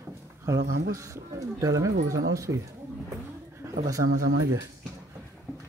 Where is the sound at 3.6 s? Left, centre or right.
Right.